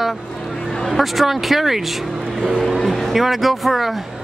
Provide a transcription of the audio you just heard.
Horse-drawn carriage. You want to go for a